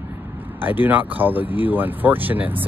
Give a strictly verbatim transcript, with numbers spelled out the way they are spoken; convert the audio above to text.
I do not call you unfortunate,